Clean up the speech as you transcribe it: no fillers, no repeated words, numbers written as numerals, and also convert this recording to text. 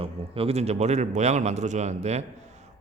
여기도 이제 머리를 모양을 만들어 줘야 하는데.